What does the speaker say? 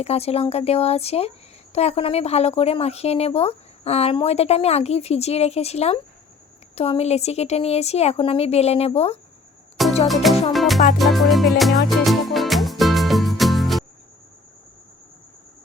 কাঁচা লঙ্কা দেওয়া আছে। তো এখন আমি ভালো করে মাখিয়ে নেব। আর ময়দাটা আমি আগেই ভিজিয়ে রেখেছিলাম। তো আমি লেচি কেটে নিয়েছি, এখন আমি বেলে নেব। তো যতটা সম্ভব পাতলা করে বেলে নেওয়ার চেষ্টা করবেন।